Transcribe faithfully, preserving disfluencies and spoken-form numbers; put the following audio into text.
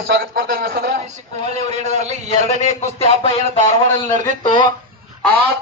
ಸ್ವಾಗತ ಕೊಡ್ತೇನೆ. ಕೋಹಳ್ಳಿ ಅವರು ಏನದಾರಲ್ಲಿ ಎರಡನೇ ಕುಸ್ತಿ ಹಬ್ಬ ಏನು ಧಾರವಾಡದಲ್ಲಿ ನಡೆದಿತ್ತು ಆ.